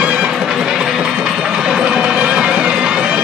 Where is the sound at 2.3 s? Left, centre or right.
Right.